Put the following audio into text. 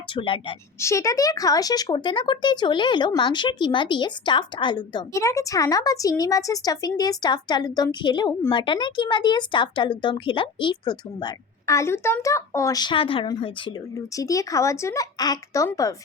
ছোলার ডাল। সেটা দিয়ে খাওয়া শেষ করতে না করতেই চলে এলো মাংসের কিমা দিয়ে স্টাফড আলুর দম। এর আগে ছানা বা চিংড়ি মাছের স্টাফিং দিয়ে স্টাফড আলুর দম খেলেও মাটনের কিমা দিয়ে স্টাফড আলুর দম খেলাম এই প্রথমবার। আলুর দমটা অসাধারণ হয়েছিল, লুচি দিয়ে খাওয়ার জন্য একদম পারফেক্ট।